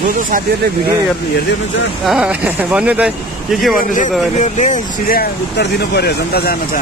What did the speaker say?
जो जो साथीहरूले भिडियो हेर्दै हुनुहुन्छ, भन्नु त के के भन्नु छ तपाईँले? तिमीहरूले सिधा उत्तर दिनु पर्यो, जनता जान चाहन्छ।